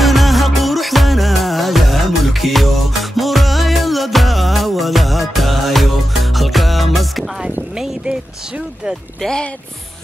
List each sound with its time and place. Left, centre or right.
0.0 s music: centre
7.7 s boat: centre